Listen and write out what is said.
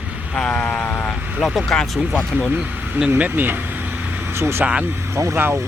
เราต้องการสูงกว่าถนน 1 เมตรนี่ สุสานของเรา